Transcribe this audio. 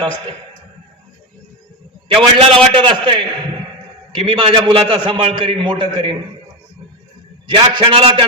असते. त्या वडिलाला वाटत असतंय की मी माझ्या मुलाचा सांभाळ करीन, मोठं करीन. ज्या क्षणाला त्या